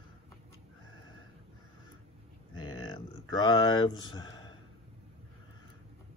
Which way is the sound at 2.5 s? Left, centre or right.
Left.